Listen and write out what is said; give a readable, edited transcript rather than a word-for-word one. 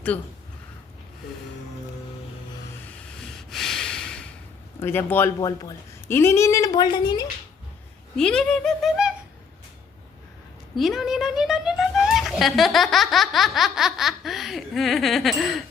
তু। ওই যে বল বল বল, ইনে নিয়ে নে, বলটা নিয়ে নে, নিয়ে নে, নিয়ে নে, নিয়ে নে, নিয়ে নাও, নিয়ে নাও, নিয়ে নাও, নিয়ে নাও।